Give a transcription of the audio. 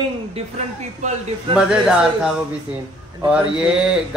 Different people, different मजेदार था वो भी सीन। और ये।